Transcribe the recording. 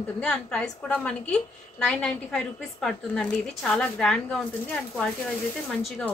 ఉంటుంది. And price కూడా మనకి 995 రూపీస్ పడుతుందండి. ఇది చాలా గ్రాండ్గా ఉంటుంది and quality wise అయితే మంచిగా.